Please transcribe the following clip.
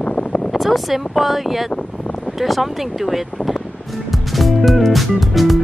It's so simple, yet there's something to it.